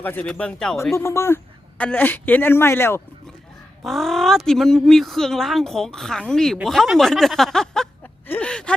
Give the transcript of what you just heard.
ก็สิไปเบิ่งเจ้าเลย เบิ่งเบิ่งเบิ่งอันเห็นอันใหม่แล้ว ป้าติมันมีเครื่องรางของขลังนี่บ่ธรรมดา ถ้า